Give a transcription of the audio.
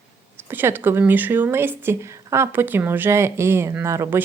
Спочатку вимішую в мисці, а потім уже і на робочий.